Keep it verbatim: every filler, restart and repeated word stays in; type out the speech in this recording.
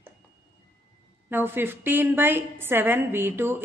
Now fifteen by seven B two.